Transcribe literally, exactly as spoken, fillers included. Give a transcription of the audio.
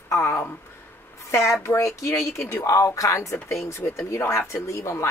um, fabric. You know, you can do all kinds of things with them. You don't have to leave them like